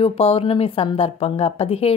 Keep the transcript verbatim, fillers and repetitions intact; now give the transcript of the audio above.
పౌర్ణమి సందర్భంగా పదిహేడు.